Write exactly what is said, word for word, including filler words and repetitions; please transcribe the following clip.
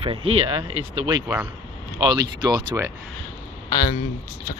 For here is the Wigwam, or at least go to it. And if I